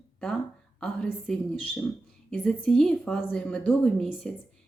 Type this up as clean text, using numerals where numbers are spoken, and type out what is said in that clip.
та агресивнішим. І за цією фазою медовий місяць.